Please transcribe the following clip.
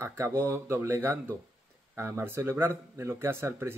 Acabó doblegando a Marcelo Ebrard en lo que hace al presidente.